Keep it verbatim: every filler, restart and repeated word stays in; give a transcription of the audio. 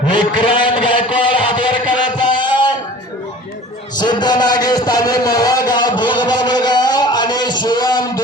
विक्रम गायकवाड हातवर करायचा आहे. सिद्ध नागेश ताले मोहळगाव, भोग बाबळगाव आणि शिवम.